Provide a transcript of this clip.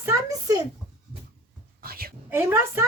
Sen misin? Emrah sen.